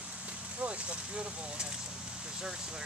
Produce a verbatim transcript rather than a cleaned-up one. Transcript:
Really some beautiful and some desserts that are.